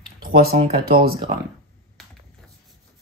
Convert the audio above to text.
314 grammes.